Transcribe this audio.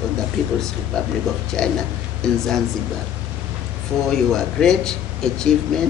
Of the People's Republic of China in Zanzibar for your great achievement.